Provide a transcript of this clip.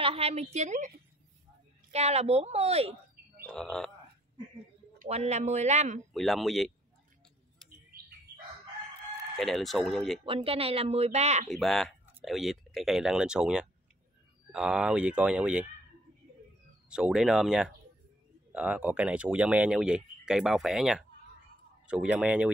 Là 29, cao là 40. Đó. Hoành là 15. 15 quý vị. Cây này lên xù nha quý vị. Hoành cây này là 13. 13. Đây quý vị, cây cây đang lên xù nha. Đó quý vị coi nha quý vị. Xù để nôm nha. Đó, còn cây này xù da me nha quý vị. Cây bao phẻ nha. Xù da me nha quý vị.